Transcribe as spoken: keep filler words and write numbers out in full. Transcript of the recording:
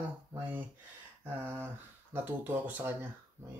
May uh, natuto ako sa kanya. May